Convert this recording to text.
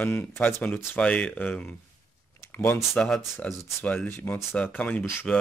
Falls man nur zwei Monster hat, also zwei Lichtmonster, kann man ihn beschwören.